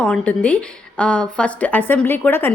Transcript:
బాగుంటుంది. First assembly కూడా.